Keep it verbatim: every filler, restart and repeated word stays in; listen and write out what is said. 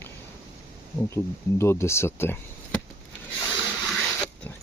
Ну, тут до десяти. Так.